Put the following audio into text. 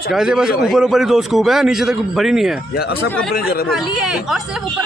Guys ये बस ऊपर ऊपर ही दो स्कूप है, नीचे तक भरी नहीं है। यार सब कंप्लेन कर रहे हैं। खाली है और सिर्फ ऊपर।